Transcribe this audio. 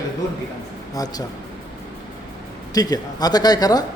दोन ठिकाण. अच्छा, ठीक आहे. आता काय करा.